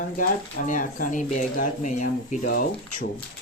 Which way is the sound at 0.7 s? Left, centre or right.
Left.